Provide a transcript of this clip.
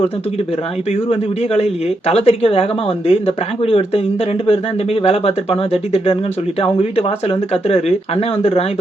ஒருத்தன் தூக்கிட்டு போயிடுறான். இப்போ இவர் வந்து விடிய காலையிலேயே தலை தெறிக்க வேகமா வந்து இந்த பிராங்க் வீடியோ எடுத்த இந்த ரெண்டு பேர் தான் இந்த மாதிரி வேலை பார்த்துருப்பானோ ஜட்டி திருடனுங்கன்னு சொல்லிட்டு அவங்க வீட்டு வாசல் வந்து கத்துறாரு. அண்ணன் வந்துடுறான். இப்ப.